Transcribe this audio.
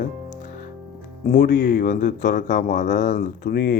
மூடியை வந்து திறக்காமல், அதாவது அந்த துணியை.